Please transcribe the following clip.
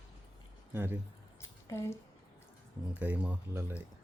ആര്? കൈ മോഹൻലാലായി.